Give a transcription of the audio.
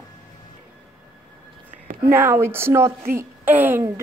Now it's not the end.